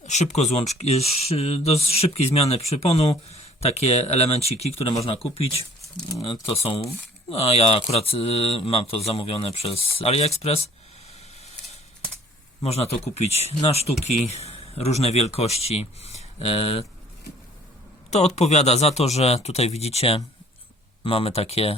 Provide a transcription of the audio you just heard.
Szybko złączki, do szybkiej zmiany przyponu takie elemenciki, które można kupić. To są, no ja akurat mam to zamówione przez AliExpress. Można to kupić na sztuki, różne wielkości. To odpowiada za to, że tutaj widzicie, mamy takie